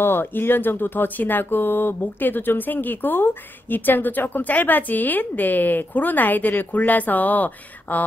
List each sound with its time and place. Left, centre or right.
0.0 s speech: left